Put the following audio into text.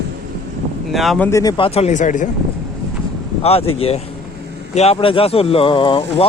ને આ મંદિરની પાછળની સાઈડ છે. આ જગ્યાએ ત્યાં આપણે જાશું.